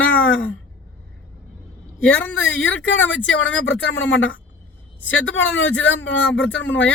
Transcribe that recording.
இறந்து இருக்கனை வச்சு எவனுமே பிரச்சனை பண்ண மாட்டான், செத்து போனவனை வச்சு தான் பிரச்சனை பண்ணுவான்.